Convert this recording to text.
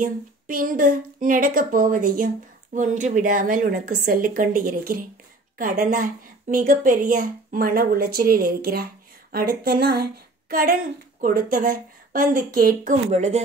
பின்பு நடக்கப் போவதையும் ஒன்று விடாமல் உனக்கு சொல்லிக்கொண்டு இருக்கிறேன். கடனால் மிகப்பெரிய மன உளைச்சலில் இருக்கிறாய். அடுத்த நாள் கடன் கொடுத்தவர் வந்து கேட்கும் பொழுது.